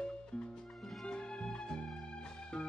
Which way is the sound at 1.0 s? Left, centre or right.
Centre.